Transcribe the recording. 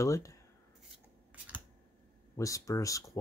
Whisper Squad.